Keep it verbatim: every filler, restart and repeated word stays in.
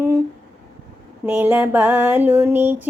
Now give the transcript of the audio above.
నెలబాలుని.